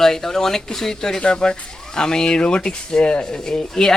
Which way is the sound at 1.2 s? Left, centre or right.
Left.